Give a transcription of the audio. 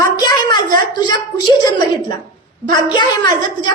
भाग्य आहे माझं तुझ्या कुशी जन्म घेतला, भाग्य आहे माझं तुझ्या.